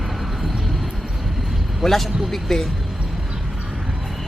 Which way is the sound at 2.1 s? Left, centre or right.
Centre.